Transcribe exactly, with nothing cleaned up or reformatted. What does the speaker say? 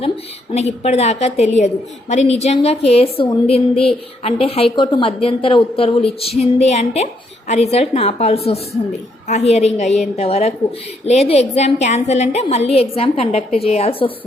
మనకి ఇప్పటిదాకా తెలియదు. మరి నిజంగా కేసు ఉండింది అంటే, హైకోర్టు మధ్యంతర ఉత్తర్వులు ఇచ్చింది అంటే ఆ రిజల్ట్ ఆపాల్సి వస్తుంది ఆ హియరింగ్ అయ్యేంత వరకు. లేదు, ఎగ్జామ్ క్యాన్సిల్ అంటే మళ్ళీ ఎగ్జామ్ కండక్ట్ చేయాల్సి వస్తుంది.